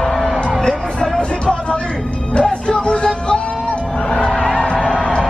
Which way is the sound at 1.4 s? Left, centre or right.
Left.